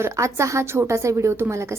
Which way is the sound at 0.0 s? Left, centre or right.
Right.